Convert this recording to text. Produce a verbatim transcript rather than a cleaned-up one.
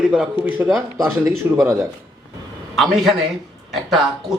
করা খুবই সোজা, তো আসেন দেখি শুরু করা যাক। আমি এখানে একটা।